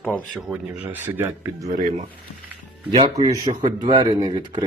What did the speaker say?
Спав сьогодні, вже сидять під дверима. Дякую, що хоч двері не відкрили.